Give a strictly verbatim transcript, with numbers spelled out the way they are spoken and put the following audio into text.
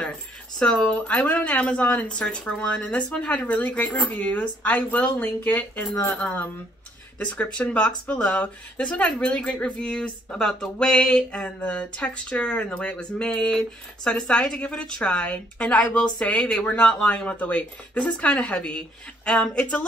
So I went on Amazon and searched for one, and this one had really great reviews. I will link it in the um, description box below. This one had really great reviews about the weight and the texture and the way it was made. So I decided to give it a try, and I will say they were not lying about the weight. This is kind of heavy. Um, it's a little